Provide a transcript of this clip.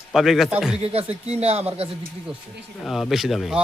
পাবলিকের কাছে কিনা আমার কাছে বিক্রি করছে বেশি দামে।